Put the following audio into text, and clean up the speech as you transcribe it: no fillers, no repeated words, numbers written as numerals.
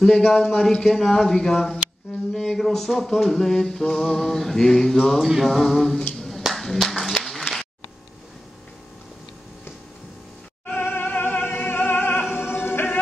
Le ga el marì che naviga, el negro soto al leto, din don dan.